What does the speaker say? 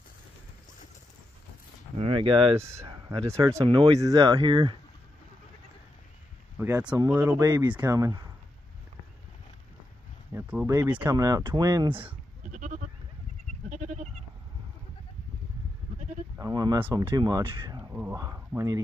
All right, guys, I just heard some noises out here. We got some little babies coming. Got the little babies coming out, twins. I don't want to mess with them too much. Oh, might need to